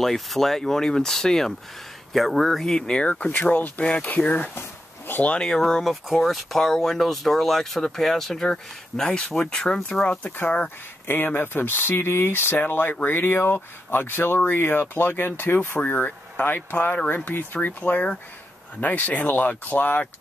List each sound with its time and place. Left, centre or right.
0.0 s speech: centre
2.9 s speech: left
4.6 s a sound: left
5.4 s speech: centre
11.1 s speech: left
15.8 s speech: left